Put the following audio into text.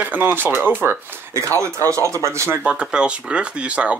En dan is het alweer over. Ik haal dit trouwens altijd bij de snackbar Capelse Brug. Die is daar op